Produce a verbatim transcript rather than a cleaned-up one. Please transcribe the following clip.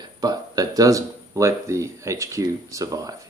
But that does let the H Q survive.